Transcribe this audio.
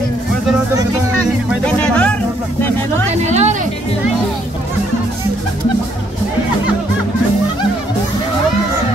Tenedor. Tenedores.